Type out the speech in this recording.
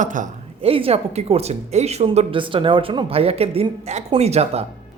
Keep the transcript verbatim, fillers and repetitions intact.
মাথা। এই যে আপু, কি করছেন? এই সুন্দর ড্রেসটা নেওয়ার জন্য ভাইয়াকে দিন এখনই যাতা।